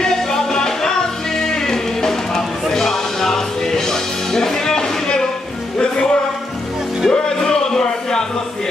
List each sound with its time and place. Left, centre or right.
0.0 s music: centre
7.1 s music: centre